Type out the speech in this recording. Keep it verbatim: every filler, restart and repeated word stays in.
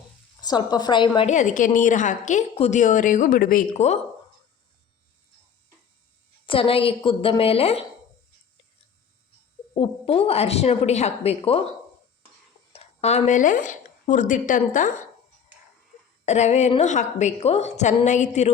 ಸ್ವಲ್ಪ ಫ್ರೈ ಮಾಡಿ ಅದಕ್ಕೆ ನೀರು ಹಾಕಿ ಕುದಿಯೋವರೆಗೂ ಬಿಡಬೇಕು. ಚೆನ್ನಾಗಿ ಕುದ್ದ ಮೇಲೆ ಉಪ್ಪು, ಅರಿಶಿನ ಪುಡಿ ಹಾಕಬೇಕು. ಆಮೇಲೆ ಹುರಿದಿಟ್ಟಂಥ ರವೆಯನ್ನು ಹಾಕಬೇಕು. ಚೆನ್ನಾಗಿ ತಿರು.